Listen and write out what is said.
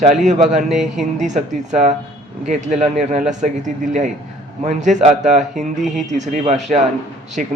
शालेय विभागाने हिंदी सक्तीचा घेतलेल्या निर्णयाला स्थगिती दिली आहे. म्हणजेच आता हिंदी ही तिसरी भाषा.